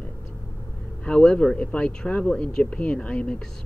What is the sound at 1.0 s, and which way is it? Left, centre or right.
Speech, centre.